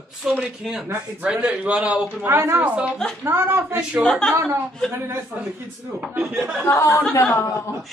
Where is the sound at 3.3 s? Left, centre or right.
Right.